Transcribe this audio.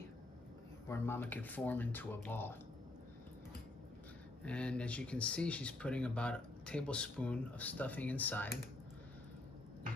Where Mama can form into a ball. And as you can see, she's putting about a tablespoon of stuffing inside. You